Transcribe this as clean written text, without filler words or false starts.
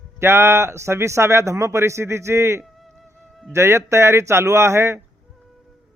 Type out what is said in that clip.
त्या 26व्या धम्म परिषदेची जय्यत तयारी चालू आहे.